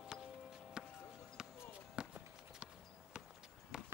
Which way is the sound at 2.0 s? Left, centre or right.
Centre.